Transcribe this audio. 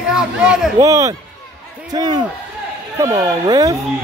1, 2. Come on, ref.